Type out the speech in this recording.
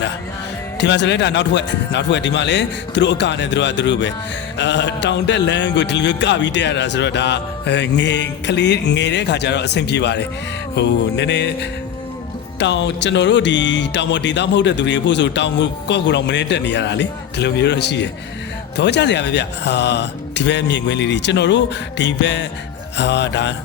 ဒီမှာဆိုလဲဒါနောက်တစ်ဖွဲ့နောက်တစ်ဖွဲ့ဒီမှာလဲသူတို့အကနဲ့သူတို့ကသူတို့ပဲအာတောင်တက်လမ်းကိုဒီလိုမျိုးကပြီးတက်ရတာဆိုတော့ဒါငယ်ကလေးငယ်တဲ့ခါကျတော့အဆင်ပြေပါတယ်ဟိုနည်းနည်းတောင်ကျွန်တော်တို့ဒီတောင်ပေါ်ဒေသမဟုတ်တဲ့သူတွေဖို့ဆိုတောင်ကိုကော့ကိုတော့မနေတက်နေရတာလေဒီလိုမျိုးတော့ရှိတယ်သဘောကျစရာပဲဗျအာဒီဘက်မြင်ကွင်းလေးတွေကျွန်တော်တို့ဒီဘက်အာဒါ။